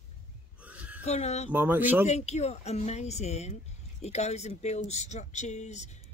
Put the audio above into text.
Connor, we think you're amazing. He goes and builds structures.